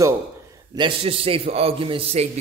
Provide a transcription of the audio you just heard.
So let's just say for argument's sake,